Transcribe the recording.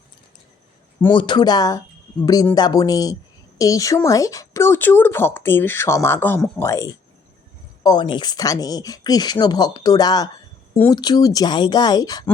মথুরা, বৃন্দাবনে এই সময় প্রচুর ভক্তের সমাগম হয়। অনেক স্থানে কৃষ্ণ ভক্তরা উঁচু জায়গায়।